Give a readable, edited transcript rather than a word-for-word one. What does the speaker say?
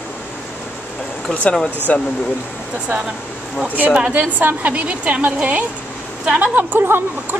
كل سنة وانت سالمة بيقول. انت سالم. Okay. وأنت سالم. بعدين سام حبيبي بتعمل هيك، بتعملهم كلهم. كل.